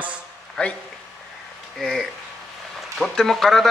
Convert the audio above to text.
はい、とっても体